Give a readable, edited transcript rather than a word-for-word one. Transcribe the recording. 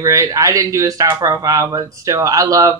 I didn't do a style profile, but still, I love